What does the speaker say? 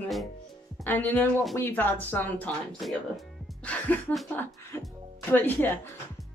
Me. And you know what? We've had some time together. But yeah.